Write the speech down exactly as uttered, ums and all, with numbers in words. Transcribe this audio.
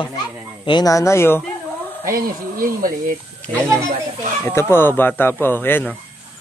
Eh, nanay oh. Ayan yung, yan yung maliit. Ayan oh. Ito po, bata po. Ayan oh.